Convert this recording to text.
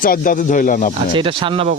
4 দাঁতে ধরলেন আপনি। আচ্ছা, এটা সান্না।